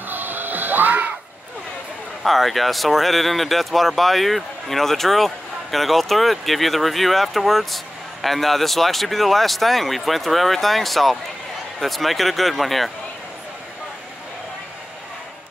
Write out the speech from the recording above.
Alright guys, so we're headed into Deathwater Bayou. You know the drill. Gonna go through it, give you the review afterwards, and this will actually be the last thing. We've went through everything, so let's make it a good one here.